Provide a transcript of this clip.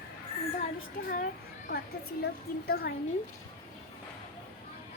ঝড় বৃষ্টি হওয়ার কথা ছিল, কিন্তু হয়নি।